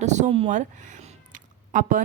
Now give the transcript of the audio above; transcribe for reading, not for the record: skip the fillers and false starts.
सोमवार आपण.